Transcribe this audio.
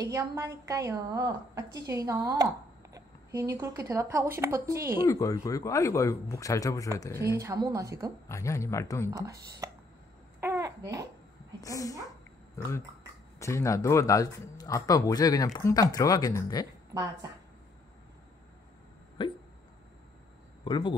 애기 엄마니까요. 맞지, 제인아? 제인이 그렇게 대답하고 싶었지? 아이고 아이고 아이고 아이고 아이고, 목 잘 잡아줘야 돼. 제인이 잠 오나 지금? 아니, 말똥인데. 아씨. 네? 말똥이야? 너, 제인아, 너 나 아빠 모자에 그냥 퐁당 들어가겠는데? 맞아. 어이? 뭘 보고?